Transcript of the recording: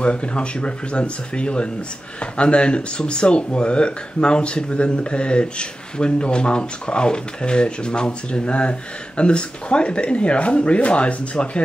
Work and how she represents her feelings, and then some Silkwork mounted within the page, window mounts cut out of the page and mounted in there. And there's quite a bit in here I hadn't realised until I came.